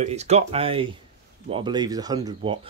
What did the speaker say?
It's got a, what I believe is 100 watt.